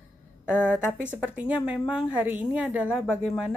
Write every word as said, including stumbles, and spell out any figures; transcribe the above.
Uh, tapi sepertinya memang hari ini adalah bagaimana.